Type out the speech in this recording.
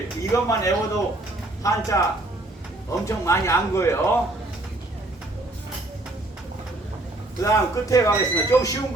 이것만 외워도 한자 엄청 많이 안 거예요. 그 다음 끝에 가겠습니다. 좀 쉬운.